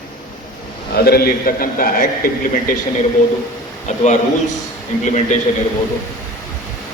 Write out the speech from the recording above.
ಅದರಲ್ಲಿ ಇರ್ತಕ್ಕಂಥ act implementation ಇರ್ಬೋದು ಅಥವಾ ರೂಲ್ಸ್ ಇಂಪ್ಲಿಮೆಂಟೇಷನ್ ಇರ್ಬೋದು.